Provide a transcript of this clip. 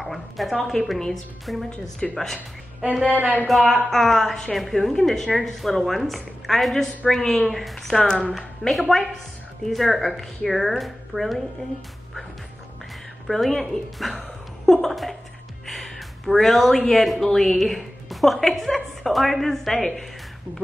One. That's all Caper needs, pretty much, is toothbrush. And then I've got shampoo and conditioner, just little ones. I'm just bringing some makeup wipes. These are Acure Brilliantly, what? Brilliantly, why is that so hard to say?